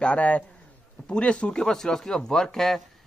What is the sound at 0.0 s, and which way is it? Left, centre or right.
A man's voice, left.